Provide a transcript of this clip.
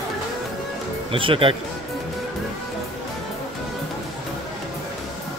Ну что, как?